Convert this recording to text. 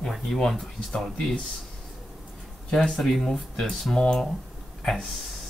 When you want to install this, just remove the small s.